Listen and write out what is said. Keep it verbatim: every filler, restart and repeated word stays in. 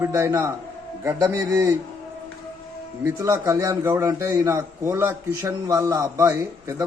బిడ్డ అయిన గడ్డమీది మిథుల కళ్యాణ్ గౌడ్ అంటే ఈయన కోలా కిషన్ వాళ్ళ అబ్బాయి, పెద్ద.